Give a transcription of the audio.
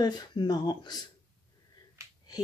Of marks.